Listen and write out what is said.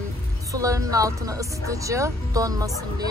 Sularının altına ısıtıcı donmasın diye.